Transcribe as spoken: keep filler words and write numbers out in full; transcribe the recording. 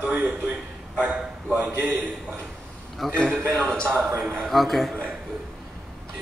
Three or three, I like yeah, like Okay. It depends on the time frame. I have to Okay. Back, but.